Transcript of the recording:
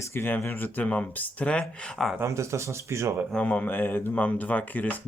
Wiem, że te mam pstre. A, tamte to są spiżowe. No mam dwa kiryski.